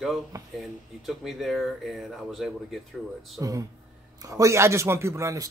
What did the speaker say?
Go, and you took me there, and I was able to get through it. So, Well, yeah, I just want people to understand.